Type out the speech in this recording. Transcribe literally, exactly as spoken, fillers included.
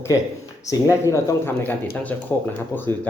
โอเค สิ่งแรกที่เราต้องทำในการติดตั้งชักโครกนะครับ ก็คือ